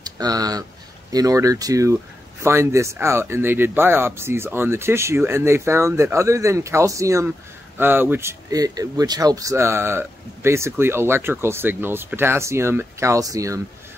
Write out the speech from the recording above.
in order to find this out, and they did biopsies on the tissue, and they found that other than calcium, which helps basically electrical signals, potassium, calcium,